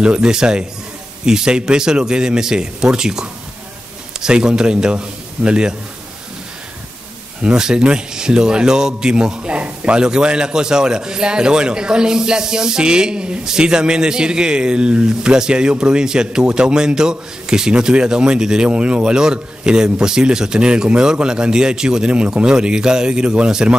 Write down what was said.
De SAE y 6 pesos lo que es de MC, por chico. 6,30 en realidad. No sé, no es lo óptimo para lo que valen las cosas ahora. Claro, pero bueno, con la inflación sí, también decir que gracias a Dios provincia tuvo este aumento, que si no tuviera este aumento y tendríamos el mismo valor, era imposible sostener el comedor con la cantidad de chicos que tenemos en los comedores, que cada vez creo que van a ser más.